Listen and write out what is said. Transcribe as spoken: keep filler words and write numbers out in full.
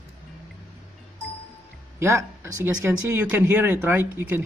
Yeah, as you guys can see, you can hear it, right? You can